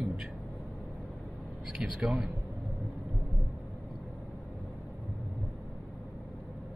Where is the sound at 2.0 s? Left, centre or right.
Centre.